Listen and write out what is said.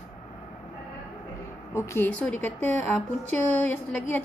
Okey, so dia kata punca yang satu lagi.